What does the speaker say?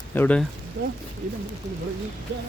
എവിടെ?